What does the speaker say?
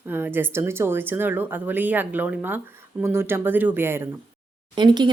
Just ഒന്ന് ചോദിച്ചതേ ഉള്ളൂ. അതുപോലെ ഈ അഗ്ലോണിമ 350 രൂപയായിരുന്നു. എനിക്കിങ്ങനെ.